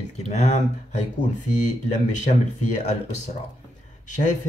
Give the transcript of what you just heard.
التمام، هيكون في لم شمل في الأسرة. شايف.